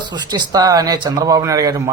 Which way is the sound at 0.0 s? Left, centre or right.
Centre.